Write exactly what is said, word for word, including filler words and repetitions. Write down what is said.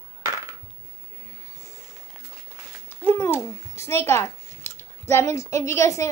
Ooh, snake eye. That means if you get a snake